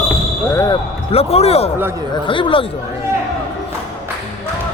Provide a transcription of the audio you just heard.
네, 블락 파울이요. 블락이에요. 네, 당연히 block이죠. 예.